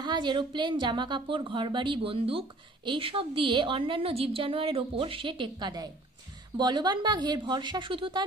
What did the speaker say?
জাহাজ, এরোপ্লেন, জামাকাপড়, ঘরবাড়ি, বন্দুক এইসব দিয়ে অন্যান্য জীব জানোয়ারের ওপর সে টেক্কা দেয়। বলবান বাঘের ভরসা শুধু তার।